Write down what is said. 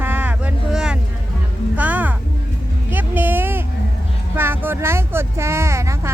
ค่ะเพื่อนๆ ก็ คลิปนี้ ฝากกดไลค์กดแชร์นะคะ